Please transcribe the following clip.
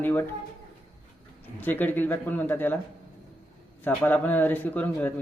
निवट checkered किलबॅक पण म्हणतात याला. सापाला आपण रेस्क्यू करून घेऊयात.